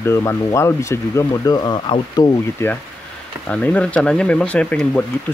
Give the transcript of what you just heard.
Manual, bisa juga mode auto gitu ya. Nah, ini rencananya memang saya pengen buat gitu.